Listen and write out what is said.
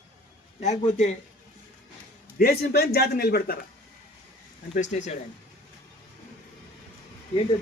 లేకపోతే దేశం పైన జాతిని నిలబెడతారా అని ప్రశ్నించాడు ఆయన. ఏంటో?